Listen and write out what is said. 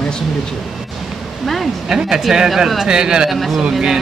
Ssomero ki? Bangi. Ate kati tayagala gwogenda.